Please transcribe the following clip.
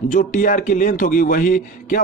जो TR की length होगी वही क्या।